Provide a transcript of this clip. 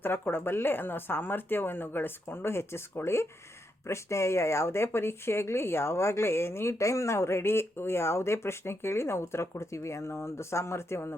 ಉತ್ತರ ಕೊಡಬಲ್ಲೆ ಅನ್ನೋ ಸಾಮರ್ಥ್ಯವನ್ನು ಗಳಿಸ್ಕೊಂಡು ಹೆಚ್ಚಿಸ್ಕೊಳ್ಳಿ. ಪ್ರಶ್ನೆ ಯಾವುದೇ ಪರೀಕ್ಷೆ ಆಗಲಿ, ಯಾವಾಗಲೇ ಎನಿ ಟೈಮ್ ನಾವು ರೆಡಿ, ಯಾವುದೇ ಪ್ರಶ್ನೆ ಕೇಳಿ ನಾವು ಉತ್ತರ ಕೊಡ್ತೀವಿ ಅನ್ನೋ ಒಂದು ಸಾಮರ್ಥ್ಯವನ್ನು.